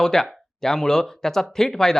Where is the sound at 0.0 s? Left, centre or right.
Centre.